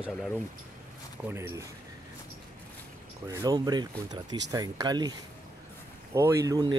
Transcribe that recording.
Hablaron con el hombre, el contratista en Cali. Hoy lunes.